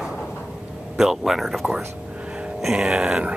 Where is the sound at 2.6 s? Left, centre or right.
Centre.